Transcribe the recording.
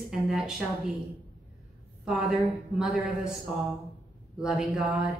And that shall be. Father, Mother of us all, loving God,